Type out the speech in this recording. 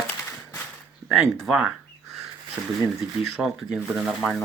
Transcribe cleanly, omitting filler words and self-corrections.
День-два, щоб він відійшов, тоді він буде нормально.